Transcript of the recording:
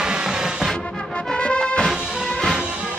(no speech)